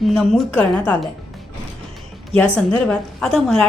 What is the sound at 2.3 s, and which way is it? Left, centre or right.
A woman's voice, centre.